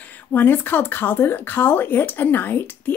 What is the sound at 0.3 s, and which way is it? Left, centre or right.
Speech, left.